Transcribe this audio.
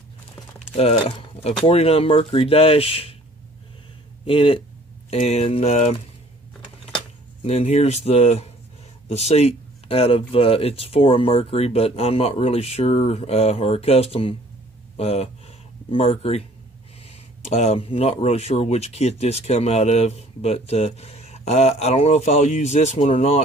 A 49 Mercury dash in it, and then here's the seat out of it's for a Mercury, but I'm not really sure, or a custom Mercury. Not really sure which kit this come out of, but I don't know if I'll use this one or not.